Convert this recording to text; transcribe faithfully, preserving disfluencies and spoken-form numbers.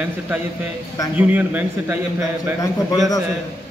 Bank से tie up है, union bank से टाई अप है, बैंक ऑफ बड़ौदा से है।